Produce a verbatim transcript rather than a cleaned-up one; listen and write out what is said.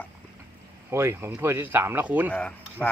โอ้ย ผมถ้วยที่สามแล้วคุณ เออ